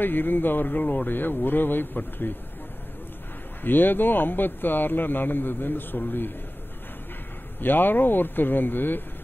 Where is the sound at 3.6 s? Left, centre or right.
Left.